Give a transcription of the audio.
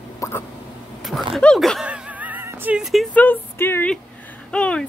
Oh god! Jeez, he's so scary. Oh, he's